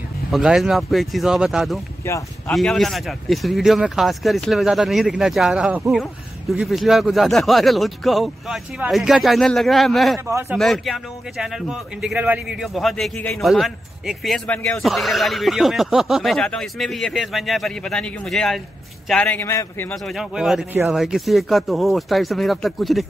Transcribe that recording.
और गाइस मैं आपको एक चीज़ और बता दूं, क्या आप क्या बताना चाहते हैं? इस वीडियो में खासकर इसलिए मैं ज़्यादा नहीं दिखना चाह रहा हूँ क्योंकि पिछली बार कुछ ज़्यादा वायरल हो चुका हूँ। तो अच्छी बात है, इनका चैनल लग रहा है। मैं बहुत सपोर्ट किया हम लोगों के चैनल को, इंटीग्रल वाली वीडियो बहुत देखी गई, नोमान एक फेस बन गया उस इंटीग्रल वाली वीडियो में। तो मैं चाहता हूँ इसमें भी ये फेस बन जाए, पर ये पता नहीं क्यों मुझे आज चाह रहे हैं कि मैं फेमस हो जाऊँ। कोई बात नहीं। क्या भाई, किसी एक का तो हो, उस टाइप से मेरा अब तक कुछ नहीं।